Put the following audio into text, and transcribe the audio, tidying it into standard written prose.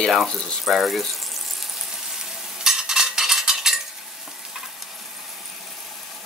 8 ounces of asparagus.